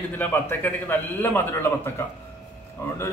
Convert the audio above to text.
ഇതില്ല ബത്തക്ക എനിക്ക് നല്ല മധുരമുള്ള ബത്തക്ക, അതുകൊണ്ട്.